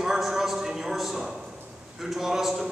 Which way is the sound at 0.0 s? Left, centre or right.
Centre.